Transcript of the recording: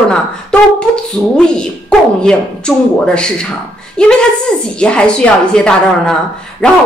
呢都不足以供应中国的市场，因为他自己还需要一些大豆呢。然后。